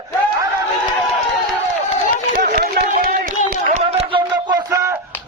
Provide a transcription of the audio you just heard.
আগামী দিনে দেখিয়ে দিব। ওনাদের জন্য করছে।